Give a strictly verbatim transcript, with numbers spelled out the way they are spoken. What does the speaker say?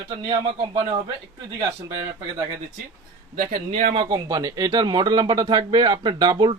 এটা নিয়ামা কোম্পানি হবে। একটু এদিকে আসেন ভাই, আমি আপনাকে দেখা দিচ্ছি। দেখেন, নিয়ামা কোম্পানি, এটার মডেল নাম্বারটা থাকবে আপনার ডাবল।